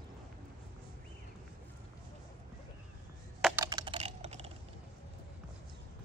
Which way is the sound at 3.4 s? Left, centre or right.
Centre.